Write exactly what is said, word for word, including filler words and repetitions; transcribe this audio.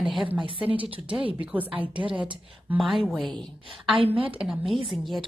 And have my sanity today because I did it my way. I met an amazing yet